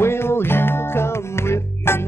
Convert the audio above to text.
Will you come with me?